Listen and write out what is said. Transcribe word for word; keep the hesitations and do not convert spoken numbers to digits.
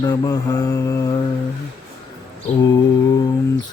नमः. ॐ.